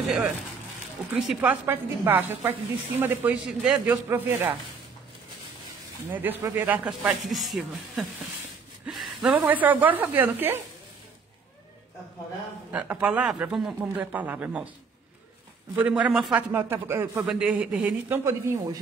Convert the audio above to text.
O principal, as partes de baixo, as partes de cima, depois, né, Deus proverá. Né? Deus proverá com as partes de cima. Nós vamos começar agora, Fabiano, o quê? A palavra. A palavra? Vamos ver a palavra, irmãos. Não vou demorar, uma Fátima estava problema de renite, não pode vir hoje.